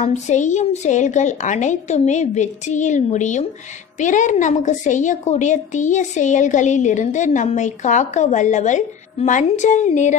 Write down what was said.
நாம் செய்யும் செயல்கள் அனைத்துமே வெற்றியில் முடியும். பிறர் நமக்கு செய்யக்கூடிய தீய செயல்களிலிருந்து நம்மை காக்க வல்லவள். மஞ்சள் நிற.